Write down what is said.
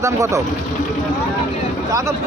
দাম কত?